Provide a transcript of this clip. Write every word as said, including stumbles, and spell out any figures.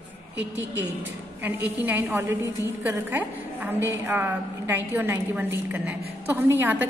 eighty eight and eighty nine already read कर रखा है हमने, नाइन्टी और ninety one read करना है। तो हमने यहाँ तक।